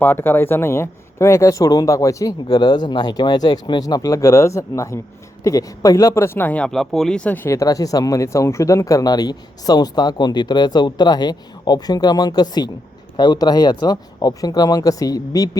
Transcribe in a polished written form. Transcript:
पाठ करायचा नाही आहे किंवा हे काय सोडवून दाखवायची गरज नाही किंवा याचं एक्सप्लेनेशन आपल्याला गरज नाही. ठीक आहे. पहिला प्रश्न आहे आपला, पोलीस क्षेत्राशी संबंधित संशोधन करणारी संस्था कोणती? तर याचं उत्तर आहे ऑप्शन क्रमांक सी. काय उत्तर आहे याचं? ऑप्शन क्रमांक सी, BP.